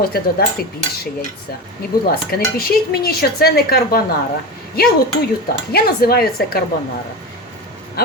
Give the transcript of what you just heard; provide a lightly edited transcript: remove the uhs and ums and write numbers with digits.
Можете додати більше яйця. І, будь ласка, не пишіть мені, що це не карбонара. Я готую так, я називаю це карбонара.